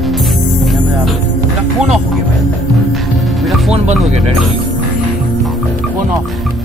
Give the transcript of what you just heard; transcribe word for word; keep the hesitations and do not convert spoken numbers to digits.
मेरा phone off हो गया भाई, मेरा फ़ोन बंद हो गया directly, phone off.